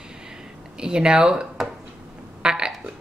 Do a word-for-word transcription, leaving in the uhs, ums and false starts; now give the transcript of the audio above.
You know, I,